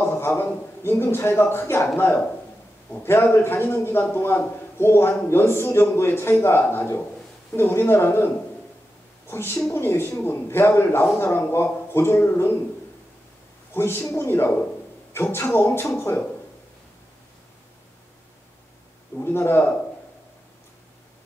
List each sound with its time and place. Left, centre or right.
0.0 s a man's voice: left
9.3 s a man's voice: left
13.7 s a man's voice: left
19.1 s speech: left